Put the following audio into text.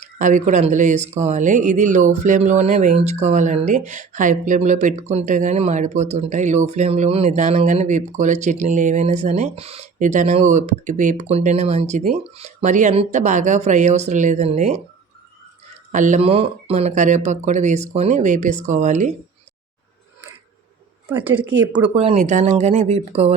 అవి కూడా అందులో వేసుకోవాలి. ఇది లో ఫ్లేమ్లోనే వేయించుకోవాలండి. హై ఫ్లేమ్లో పెట్టుకుంటే కానీ మాడిపోతుంటాయి. లో ఫ్లేమ్లో నిదానంగానే వేపుకోవాలి. చట్నీలు ఏవైనా సరే నిదానంగా వేపుకుంటేనే మంచిది. మరి అంత బాగా ఫ్రై అవసరం లేదండి. అల్లము మన కరివేపాకు కూడా వేసుకొని వేపేసుకోవాలి. పచ్చడికి ఎప్పుడు కూడా నిదానంగానే వేపుకోవాలి.